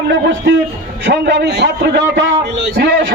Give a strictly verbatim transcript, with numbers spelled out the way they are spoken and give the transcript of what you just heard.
উপস্থিত সংগ্রামী ছাত্র জনতা, প্রিয়।